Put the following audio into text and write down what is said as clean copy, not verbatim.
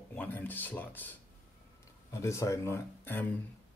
One empty slot. Na this side no M.